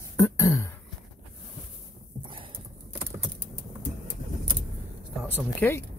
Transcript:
Starts on the key.